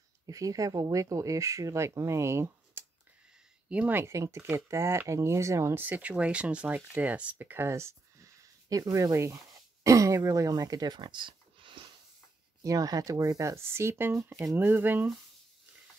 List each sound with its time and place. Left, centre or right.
0.3 s speech: right
3.6 s speech: centre
4.0 s speech: right
5.8 s speech: right
12.6 s speech: right